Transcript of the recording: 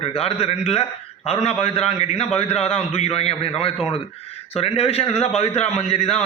இருக்குது. அடுத்து 2ல் அருணா பவித்ரான்னு கேட்டிங்கன்னா பவித்ரா தான் வந்து தூக்கிடுவாங்க அப்படின்ற மாதிரி தோணுது. ஸோ ரெண்டு விஷயம் இருந்தால் பவித்ரா மஞ்சரி தான்.